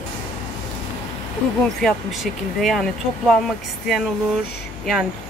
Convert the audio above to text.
Uygun fiyatlı bir şekilde, yani toplu almak isteyen olur. Yani.